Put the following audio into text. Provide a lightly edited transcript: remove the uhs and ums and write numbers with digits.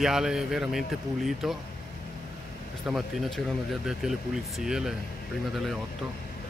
Viale veramente pulito. Questa mattina c'erano gli addetti alle pulizie prima delle 8.